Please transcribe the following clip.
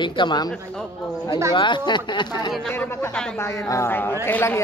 Ka, ma'am? Opo. Aywa. Pero magkakababayan lang tayo. Okay lang.